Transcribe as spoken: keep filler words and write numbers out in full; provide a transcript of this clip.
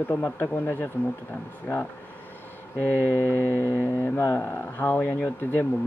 と全く同じやつ持ってたんですが、えー、まあ母親によって全部。